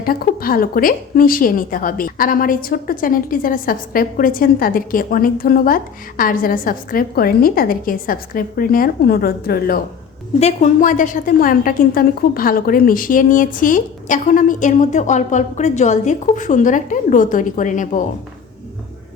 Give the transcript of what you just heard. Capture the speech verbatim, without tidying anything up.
খুব ভালো করে মিশিয়ে নিতে হবে। আর আমার এই ছোট্ট চ্যানেলটি যারা সাবস্ক্রাইব করেছেন তাদেরকে অনেক ধন্যবাদ, আর যারা সাবস্ক্রাইব করেননি তাদেরকে সাবস্ক্রাইব করে নেওয়ার অনুরোধ রইল। দেখুন, ময়দার সাথে ময়ামটা কিন্তু আমি খুব ভালো করে মিশিয়ে নিয়েছি। এখন আমি এর মধ্যে অল্প অল্প করে জল দিয়ে খুব সুন্দর একটা ডো তৈরি করে নেব।